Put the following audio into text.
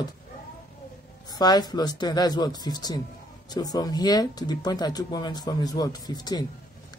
5 plus 10, that is what? 15. So from here to the point I took moment from is what? 15.